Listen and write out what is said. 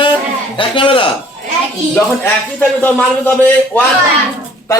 এক না আলাদা? যখন একই থাকবে তখন মান কত হবে? ওয়ান। তাহলে।